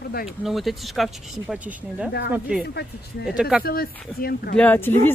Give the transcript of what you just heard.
Продают. Ну вот эти шкафчики симпатичные, да? Да, смотри. Симпатичные. Это как целая стенка. Для телевизора.